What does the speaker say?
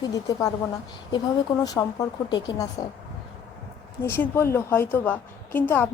দিতে পারবো না। এভাবে কোনো সম্পর্ক টেকে না স্যার। নিশীথ বলল, হয়তো বা, কিন্তু।